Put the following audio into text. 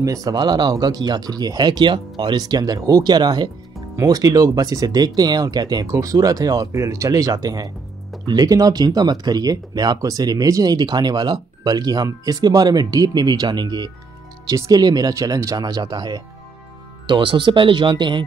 में सवाल आ रहा होगा कि आखिर ये है क्या और इसके अंदर हो क्या रहा है। मोस्टली लोग बस इसे देखते हैं और कहते हैं खूबसूरत है और फिर चले जाते हैं। लेकिन आप चिंता मत करिए, मैं आपको सिर्फ इमेज ही नहीं दिखाने वाला, बल्कि हम इसके बारे में डीप में भी जानेंगे, जिसके लिए मेरा चैनल जाना जाता है। तो सबसे पहले जानते हैं।